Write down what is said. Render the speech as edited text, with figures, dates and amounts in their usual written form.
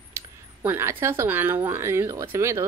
When I tell someone I don't want onions or tomatoes,